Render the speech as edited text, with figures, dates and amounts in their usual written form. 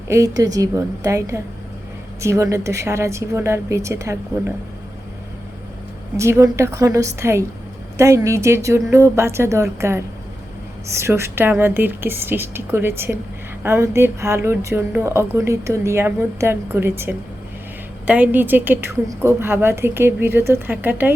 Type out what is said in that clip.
এই তো জীবন, তাই না? জীবনে তো সারা জীবন আর বেঁচে থাকবো না। জীবনটা ক্ষণস্থায়ী, তাই নিজের জন্য বাঁচা দরকার। স্রষ্টা আমাদেরকে সৃষ্টি করেছেন, আমাদের ভালোর জন্য অগণিত নিয়ামত দান করেছেন। তাই নিজেকে ঠুনকো ভাবা থেকে বিরত থাকাটাই।